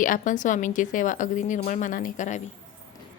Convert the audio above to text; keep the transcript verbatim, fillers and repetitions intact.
आपण स्वामींची सेवा अगदी निर्मळ मनाने करावी.